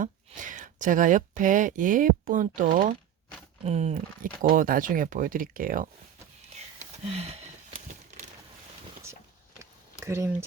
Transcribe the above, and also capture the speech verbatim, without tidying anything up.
제가 옆에 예쁜 또 음, 있고 나중에 보여드릴게요. 그림자.